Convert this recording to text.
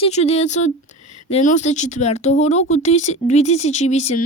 1994 року 2018.